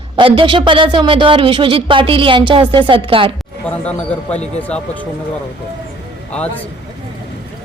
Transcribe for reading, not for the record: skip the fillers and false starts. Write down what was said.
अध्यक्षपदाचे उमेदवार विश्वजित पाटील यांच्या हस्ते सत्कार. परांडा नगरपालिकेचा अपक्ष उमेदवार होतो. आज.